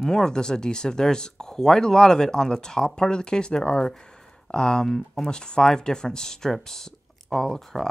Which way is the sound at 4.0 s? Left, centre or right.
Left.